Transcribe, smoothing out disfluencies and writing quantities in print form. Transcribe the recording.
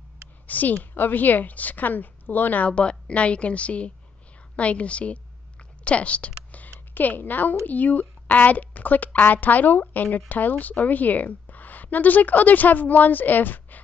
See, over here, it's kind of low now, but now you can see. Now you can see. Test. Okay, now you click add title, and your title's over here. Now there's like other type of ones. If